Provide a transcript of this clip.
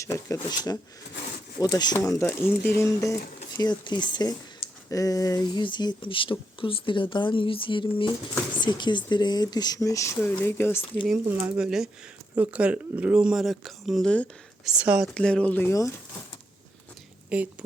Arkadaşlar. O da şu anda indirimde. Fiyatı ise 179 liradan 128 liraya düşmüş. Şöyle göstereyim. Bunlar böyle Roma rakamlı saatler oluyor. Evet.